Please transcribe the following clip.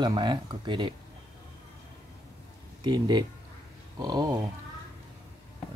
La Mã cực kỳ đẹp, kim đẹp. Ồ.